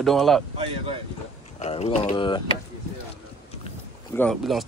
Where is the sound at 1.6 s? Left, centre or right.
Left.